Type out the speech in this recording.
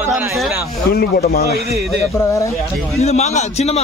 துண்டு போட்ட மாங்காய். அப்புறம் வேற இது மாங்காய், சின்ன.